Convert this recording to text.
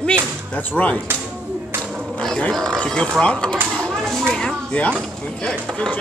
Me. That's right. Okay. Do you feel proud? Yeah. Yeah? Okay. Good job.